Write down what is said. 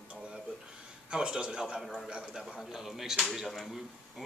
All that, but how much does it help having a running back like that behind you? It makes it easy. I mean, when